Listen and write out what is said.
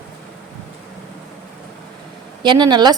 எண்ணெய் நல்லா